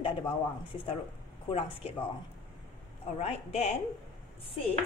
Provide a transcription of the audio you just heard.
Dah ada bawang. Sis taruh kurang sikit bawang. Alright, then sis.